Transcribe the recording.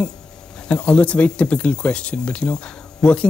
And although it's a very typical question, but you know, working